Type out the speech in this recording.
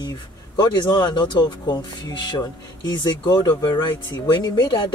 God is not an author of confusion. He is a God of variety. When he made Adam